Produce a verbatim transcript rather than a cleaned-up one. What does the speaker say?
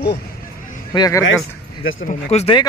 भाई अगर गलत कुछ देगा।